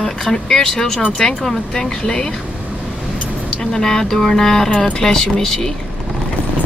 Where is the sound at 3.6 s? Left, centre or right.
Centre.